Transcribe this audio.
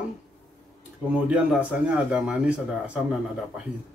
Kemudian rasanya ada manis, ada asam, dan ada pahit.